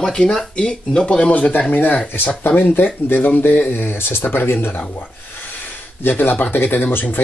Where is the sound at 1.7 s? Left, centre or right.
Left.